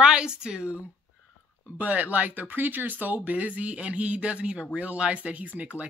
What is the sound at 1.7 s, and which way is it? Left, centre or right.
Speech, right.